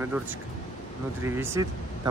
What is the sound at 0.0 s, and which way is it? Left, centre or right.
Speech, centre.